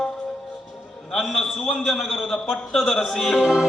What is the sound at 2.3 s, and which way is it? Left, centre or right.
A man's voice, centre.